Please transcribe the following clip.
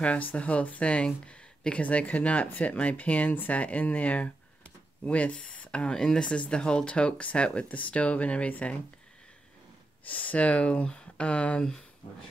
Across the whole thing because I could not fit my pan set in there with, and this is the whole Toaks set with the stove and everything. So,